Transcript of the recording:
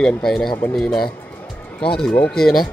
ดือนไปนะครับวันนี้นะ ก็ถือว่าโอเคนะ